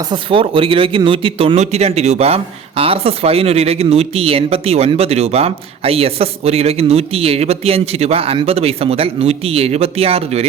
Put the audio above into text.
RSS 4 ഒരു കിലോയ്ക്ക് 192 രൂപ. RSS 5-ന് ഒരു കിലോയ്ക്ക് 189 രൂപ. ISS ഒരു കിലോയ്ക്ക് 175 രൂപ 50 പൈസ മുതൽ 176 രൂപ.